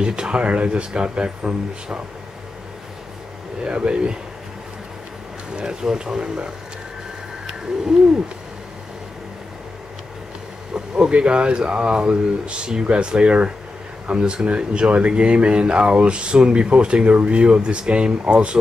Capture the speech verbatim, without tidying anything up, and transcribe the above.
Tired. I just got back from the shop. Yeah, baby. That's what I'm talking about. Ooh. Okay, guys, I'll see you guys later. I'm just gonna enjoy the game, and I'll soon be posting the review of this game also.